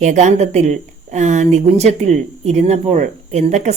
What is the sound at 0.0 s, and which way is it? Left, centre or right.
Speech, right.